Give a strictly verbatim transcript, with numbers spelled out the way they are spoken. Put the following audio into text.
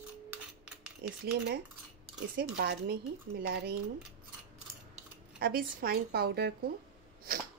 इसलिए मैं इसे बाद में ही मिला रही हूँ। अब इस फाइन पाउडर को।